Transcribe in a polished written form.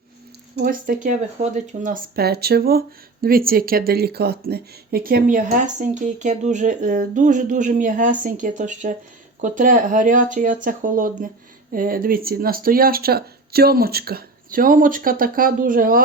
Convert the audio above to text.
Ось таке виходить у нас печиво. Дивіться, яке делікатне, яке м'ягесеньке, яке дуже-дуже м'ягесеньке, то ще котре гаряче, а це холодне. Дивіться, настояща цьомочка. Цьомочка така дуже гарна.